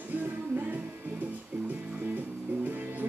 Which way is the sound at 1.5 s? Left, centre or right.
Right.